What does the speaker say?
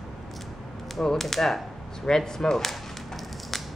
Oh, look at that. It's red smoke.